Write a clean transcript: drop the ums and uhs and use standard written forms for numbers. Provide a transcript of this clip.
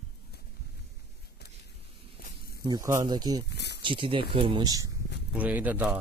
Yukarıdaki çiti de kırmış. Burayı da dağıtmış.